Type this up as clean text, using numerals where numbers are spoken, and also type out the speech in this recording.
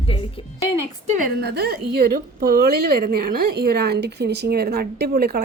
ആയിരിക്കും. നെക്സ്റ്റ് വരുന്നത് ഈ ഒരു പേളിൽ വരുന്നതാണ്. ഈ ഒരു ആൻറ്റിക് ഫിനിഷിങ് വരുന്ന അടിപൊളി.